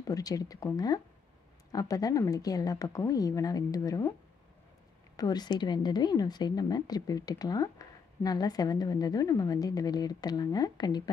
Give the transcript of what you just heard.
பொரிச்சு எடுத்துக்கோங்க. அப்போ தான் நம்மளுக்கு எல்லா பக்கமும் ஈவனாக வெந்து வரும். இப்போ ஒரு சைடு வெந்ததும் இன்னொரு சைடு நம்ம திருப்பி விட்டுக்கலாம். நல்லா செவந்து வந்ததும் நம்ம வந்து இந்த வெளியே எடுத்துடலாங்க. கண்டிப்பாக.